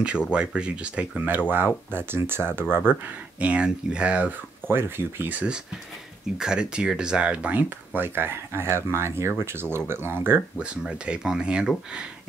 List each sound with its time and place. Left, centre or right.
0.0 s speech: centre
1.9 s speech: right; by 4.3 s centre
4.6 s speech: right
6.3 s speech: centre; by 10.4 s right
10.6 s speech: centre